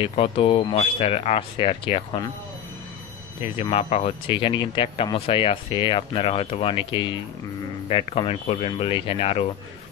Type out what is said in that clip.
কত মশার আছে আর কি। এখন এই যে মাপা হচ্ছে, এখানে কিন্তু একটা মশাই আছে। আপনারা হয়তো অনেকেই ব্যাড কমেন্ট করবেন বলে এখানে আরও।